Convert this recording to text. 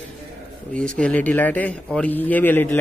तो ये इसकी LED light है और ये भी LED।